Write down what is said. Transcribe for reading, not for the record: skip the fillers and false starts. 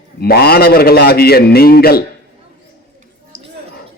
மாணவர்களாகிய நீங்கள்.